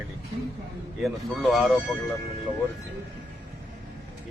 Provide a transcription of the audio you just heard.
ಏನು ಸುಳ್ಳು ಆರೋಪಗಳನ್ನೆಲ್ಲ ಹೊರಿಸಿ.